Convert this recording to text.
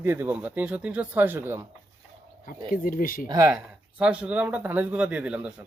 দিয়ে দেবো আমরা 300 300 600 গ্রাম, হাফ কেজির বেশি। হ্যাঁ, 600 গ্রাম আমরা ধানের গুঁড়া দিয়ে দিলাম দর্শক।